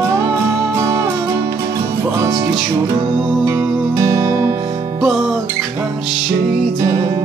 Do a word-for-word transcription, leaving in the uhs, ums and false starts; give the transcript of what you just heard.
Vazgeçiyorum bak her şeyden.